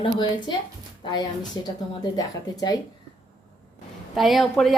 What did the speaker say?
হয়েছে, তাই আমি সেটা তোমাদের দেখাতে চাই। তাই ওপরে।